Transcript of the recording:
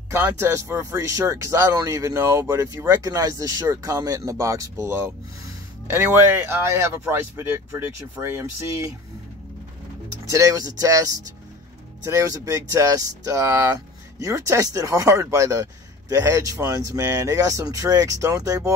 Contest for a free shirt, because I don't even know. But if you recognize this shirt, comment in the box below. Anyway, I have a price prediction for AMC. Today was a test. Today was a big test. You were tested hard by the hedge funds, man. They got some tricks, don't they, boy?